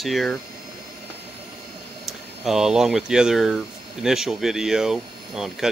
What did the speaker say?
Here, along with the other initial video on cutting.